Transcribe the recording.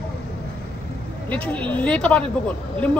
Li Tapha Tine bëggoon li.